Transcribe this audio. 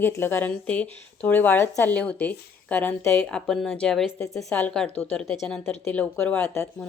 घेतलं, कारण ते थोडे वाळत चालले होते. कारण ते आपण ज्यावेळेस त्याचं साल काढतो तर त्याच्यानंतर ते लवकर वाळतात म्हणून.